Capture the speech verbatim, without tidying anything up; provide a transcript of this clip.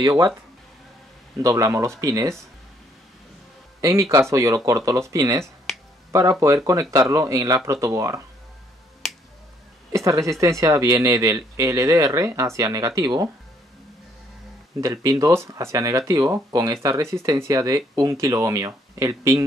Watt. Doblamos los pines. En mi caso yo lo corto los pines para poder conectarlo en la protoboard. Esta resistencia viene del L D R hacia negativo, del pin dos hacia negativo, con esta resistencia de un kilo ohmio. El pin